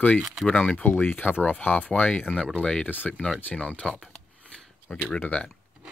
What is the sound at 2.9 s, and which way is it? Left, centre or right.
Speech, left.